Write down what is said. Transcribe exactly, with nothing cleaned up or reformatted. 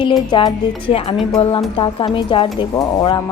মিলে জার দিচ্ছে। আমি বললাম তাক আমি জার দেবো, ওরা।